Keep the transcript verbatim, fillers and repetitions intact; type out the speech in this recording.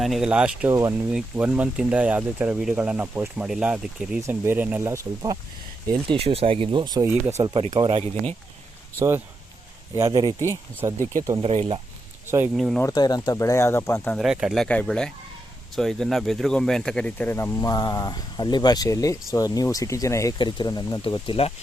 ನಾನೀಗ last one week one ಮಂತಿಂದ ಯಾವುದೇ ಥರ ವೀಡಿಯೋಗಳನ್ನು ಪೋಸ್ಟ್ ಮಾಡಿಲ್ಲ. ಅದಕ್ಕೆ ರೀಸನ್ ಬೇರೆ ಏನೆಲ್ಲ, ಸ್ವಲ್ಪ ಹೆಲ್ತ್ ಇಶ್ಯೂಸ್ ಆಗಿದ್ವು. ಸೊ ಈಗ ಸ್ವಲ್ಪ ರಿಕವರ್ ಆಗಿದ್ದೀನಿ. ಸೊ ಯಾವುದೇ ರೀತಿ ಸದ್ಯಕ್ಕೆ ತೊಂದರೆ ಇಲ್ಲ. ಸೊ ಈಗ ನೀವು ನೋಡ್ತಾ ಇರೋಂಥ ಬೆಳೆ ಯಾವುದಪ್ಪ ಅಂತಂದರೆ ಕಡಲೆಕಾಯಿ ಬೆಳೆ. ಸೊ ಇದನ್ನು ಬೆದ್ರುಗೊಂಬೆ ಅಂತ ಕರೀತಾರೆ ನಮ್ಮ ಹಳ್ಳಿ ಭಾಷೆಯಲ್ಲಿ. ಸೊ ನೀವು ಸಿಟಿ ಜನ ಹೇಗೆ ಕರಿತೀರೋ ನನಗಂತೂ ಗೊತ್ತಿಲ್ಲ.